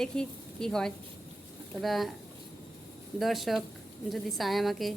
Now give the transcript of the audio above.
দেখি কি হয়। তবে দর্শক যদি চায় আমাকে।